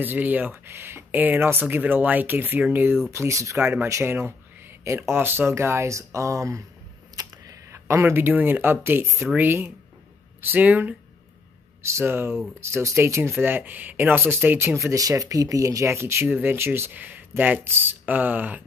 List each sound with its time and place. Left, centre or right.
0.0 s speech: right
0.7 s speech: right
1.2 s speech: right
3.1 s speech: right
4.0 s speech: right
7.7 s speech: right
9.0 s speech: right
9.4 s speech: right
11.8 s speech: right
14.9 s speech: right
16.3 s speech: right